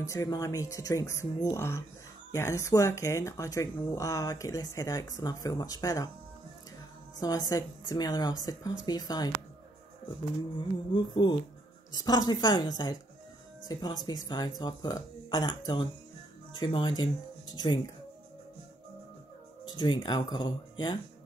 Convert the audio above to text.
To remind me to drink some water. Yeah, and it's working. I drink water, I get less headaches and I feel much better. So I said to my other half, I said, pass me your phone. Just pass me your phone, I said. So he passed me his phone, so I put an app on to remind him to drink alcohol, yeah?